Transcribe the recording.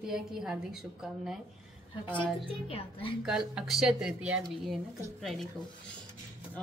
तृतीया की हार्दिक शुभकामनाएं। अक्षय तृतीया क्या होता है? कल अक्षय तृतीया भी है ना, कल फ्राइडे को।